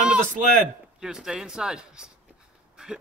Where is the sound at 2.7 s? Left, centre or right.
Centre.